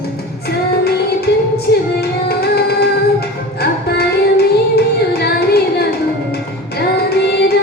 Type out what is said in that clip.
సమీపించదయా, అపాయమేమి రానే రాదు, రానే.